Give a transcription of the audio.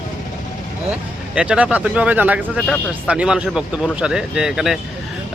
এছাড়া প্রাথমিকভাবে জানা গেছে যেটা স্থানীয় মানুষের বক্তব্য অনুসারে যে এখানে।